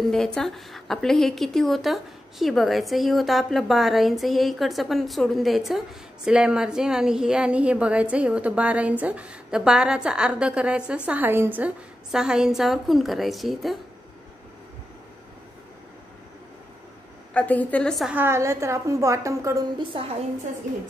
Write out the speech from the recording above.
द्यायचा. आपलं हे किती होतं ही बघायचं, हे होतं आपलं 12 इंच. हे इकडचं पण सोडून द्यायचं सिलाई मार्जिन, आणि हे बघायचं, हे होतं 12 इंच. तर 12चा अर्ध करायचं 6 इंच, 6 इंचावर खून करायची इथं. आता इथलं 6 आलं तर आपण बॉटमकडून बी 6 इंचच घ्यायचं.